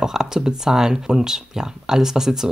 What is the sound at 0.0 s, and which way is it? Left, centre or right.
Speech, centre.